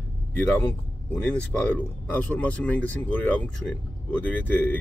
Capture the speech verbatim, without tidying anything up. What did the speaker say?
Իրավունք ունին զբաղելու։ Ասոր մասին մենք ըսինք, որ իրավունք չունին, որովհետև եթե։